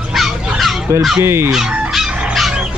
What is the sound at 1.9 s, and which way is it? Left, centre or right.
Fowl, centre.